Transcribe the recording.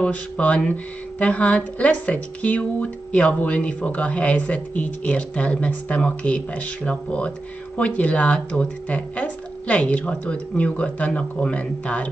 Városban, tehát lesz egy kiút, javulni fog a helyzet, így értelmeztem a képeslapot. Hogy látod te ezt, leírhatod nyugodtan a kommentárban.